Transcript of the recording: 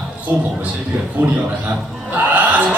คู่ผมไม่ใช่เดือดคู่เดียวนะครับ